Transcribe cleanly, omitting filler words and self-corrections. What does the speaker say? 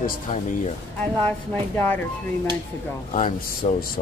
This time of year. I lost my daughter 3 months ago. I'm so sorry.